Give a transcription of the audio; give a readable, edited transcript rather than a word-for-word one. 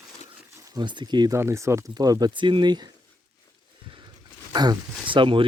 Ось такий даний сорт бацинний. Сам.